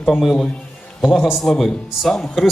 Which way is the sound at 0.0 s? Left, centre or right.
Centre.